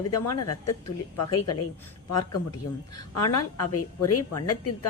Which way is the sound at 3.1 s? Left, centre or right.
Left.